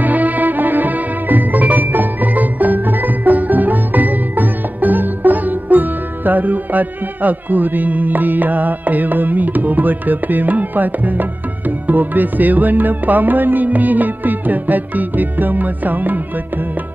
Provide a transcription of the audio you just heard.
තරු අත් අකුරින් ලියා එවමි ඔබට පෙම්පත. ඔබේ සෙවණ පමණි මිහි පිට ඇති එකම සම්පත.